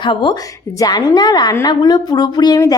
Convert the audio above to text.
দেখাবো। জানি না রান্নাগুলো পুরোপুরি আমি।